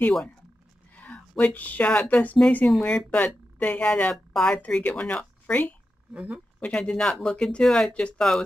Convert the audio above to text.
T1. Which, this may seem weird, but they had a buy 3, get 1 free, which I did not look into. I just thought it was